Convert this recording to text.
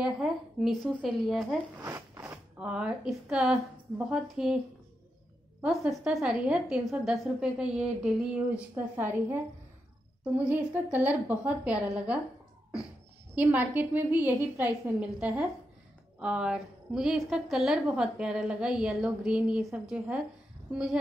है, मीशो से लिया है और इसका बहुत सस्ता साड़ी है, 310 रुपये का ये डेली यूज का साड़ी है। तो मुझे इसका कलर बहुत प्यारा लगा। ये मार्केट में भी यही प्राइस में मिलता है और मुझे इसका कलर बहुत प्यारा लगा, येलो ग्रीन ये सब जो है मुझे।